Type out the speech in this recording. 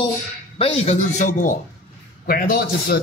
每一个都是手工哦，灌到就是。